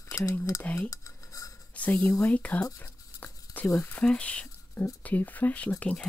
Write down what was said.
During the day, so you wake up to fresh looking.